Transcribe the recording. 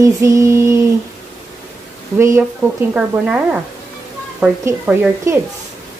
Easy way of cooking carbonara for your kids.